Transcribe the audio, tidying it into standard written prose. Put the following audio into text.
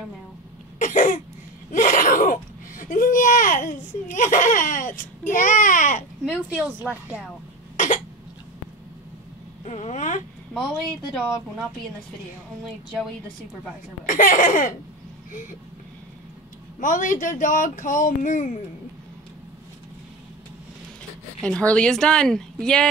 Moo. No! Yes! Yes! Yes! Moo feels left out. Molly the dog will not be in this video. Only Joey the supervisor will. Molly the dog call Moo Moo. And Harley is done. Yay!